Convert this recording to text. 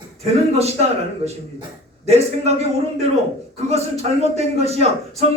되는 것이다 라는 것입니다. 내 생각이 옳은 대로 그것은 잘못된 것이야.